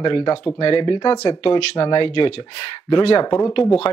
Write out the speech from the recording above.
Или «Доступная реабилитация», точно найдете. Друзья, по Рутубу.